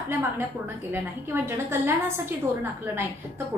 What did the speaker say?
आपल्या मागण्या पूर्ण केल्या नाही किंवा जनकल्याणासाठी धोरण आखलं नाही तर.